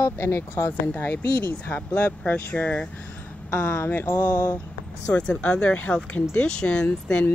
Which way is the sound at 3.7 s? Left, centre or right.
Left.